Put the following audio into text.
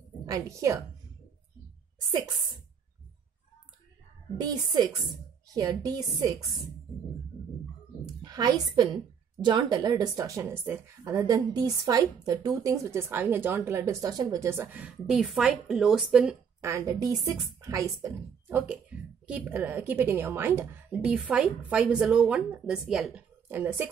And here 6, D6, here D6, high spin, Jahn-Teller distortion is there. Other than these five, the two things which is having a Jahn-Teller distortion, which is D5 low spin and D6 high spin. Okay, keep it in your mind. D5, 5 is a low one, this L, and the 6